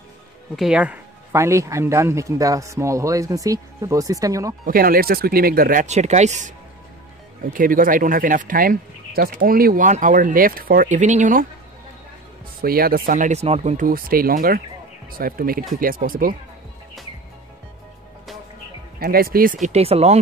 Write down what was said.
Okay, here finally I'm done making the small hole, as you can see, the bow system, you know. Okay, now let's just quickly make the rat shed, guys. Okay, because I don't have enough time, just only 1 hour left for evening, you know. So yeah, the sunlight is not going to stay longer, so I have to make it quickly as possible. And guys, please, it takes a long